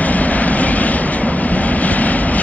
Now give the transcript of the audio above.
(no speech)